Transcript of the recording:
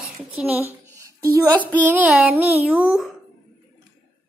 Sini. Di USB ini ya, ini U.